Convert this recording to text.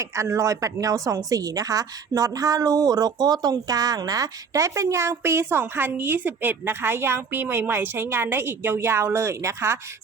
อัลลอยปัดเงาสองสีนะคะน็อต5รูโลโก้ตรงกลางนะ ได้เป็นยางปี 2021 นะคะ ยางปีใหม่ๆ ใช้งานได้อีกยาวๆเลยนะคะ